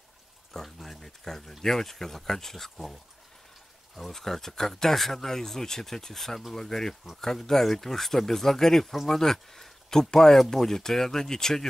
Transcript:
Должна иметь каждая девочка, заканчивая школу. А вы скажете, когда же она изучит эти самые логарифмы? Когда? Ведь вы что, без логарифмов она тупая будет, и она ничего не